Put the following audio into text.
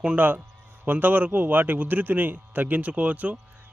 కొంతవరకు వాటి ఉధృతిని తగ్గించుకోవచ్చు.